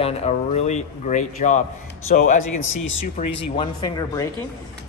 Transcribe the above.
Done a really great job. So as you can see, super easy one finger braking.